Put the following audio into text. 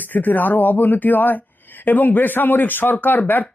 পরিস্থিতির আরো অবনতি হয় এবং বেসামরিক সরকার ব্যর্থ।